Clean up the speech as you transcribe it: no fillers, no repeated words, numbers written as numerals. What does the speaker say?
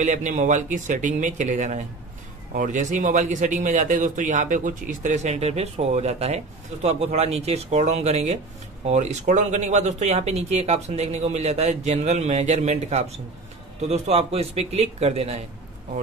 पहले अपने मोबाइल की सेटिंग में चले जाना है और जैसे ही मोबाइल की सेटिंग में जाते हैं दोस्तों, यहाँ पे कुछ इस तरह से इंटरफेस शो हो जाता है। दोस्तों आपको थोड़ा नीचे स्क्रॉल डाउन करेंगे और स्क्रॉल डाउन करने के बाद दोस्तों यहाँ पे नीचे एक ऑप्शन देखने को मिल जाता है जनरल मेजरमेंट का ऑप्शन। तो दोस्तों आपको इस पर क्लिक कर देना है। और